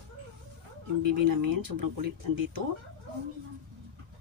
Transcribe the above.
Yung bibi namin, sobrang kulit andito.